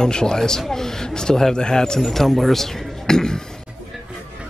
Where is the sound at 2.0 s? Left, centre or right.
Centre; by 3.4 s left.